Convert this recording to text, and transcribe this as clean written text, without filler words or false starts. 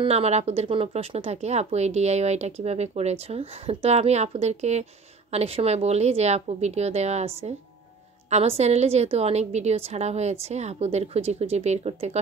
আমার আপুদের কোনো প্রশ্ন থাকে, আপু এই ডিআইওয়াইটা কীভাবে করেছো, তো আমি আপুদেরকে অনেক সময় বলি যে আপু ভিডিও দেওয়া আছে। আমার চ্যানেলে যেহেতু অনেক ভিডিও ছাড়া হয়েছে, আপুদের খুঁজে খুঁজে বের করতে।